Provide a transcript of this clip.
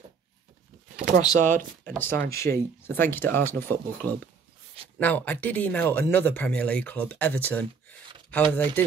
Trossard, and a signed sheet. So thank you to Arsenal Football Club. Now, I did email another Premier League club, Everton. However, they didn't.